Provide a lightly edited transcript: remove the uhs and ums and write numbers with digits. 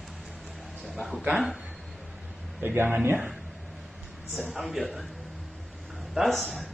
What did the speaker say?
Saya lakukan pegangannya, saya ambil ke atas.